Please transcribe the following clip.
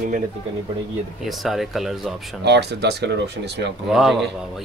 मेहनत नहीं करनी पड़ेगी। ये सारे कलर्स ऑप्शन, 8 से 10 कलर ऑप्शन इसमें आपको वाह वाह वाह।